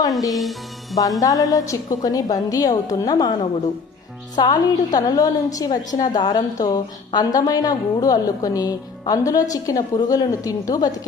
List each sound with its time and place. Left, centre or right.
0.3 s speech: centre
1.2 s a woman's voice: left
4.4 s a woman's voice: left
7.3 s a woman's voice: left